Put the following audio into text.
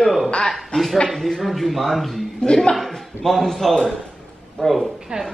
He's from Jumanji. Mom, who's taller? Bro. Kevin.